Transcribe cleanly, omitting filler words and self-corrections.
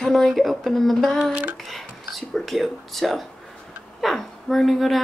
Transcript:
Kind of like open in the back. Super cute. So yeah, we're gonna go down.